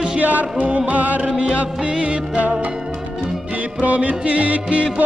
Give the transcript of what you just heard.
Arrumar minha vida, te prometi que vou.